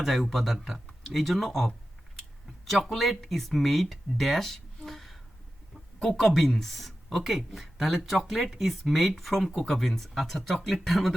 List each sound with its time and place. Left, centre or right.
0.0 s speech: centre